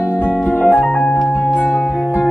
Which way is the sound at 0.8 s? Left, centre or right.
Centre.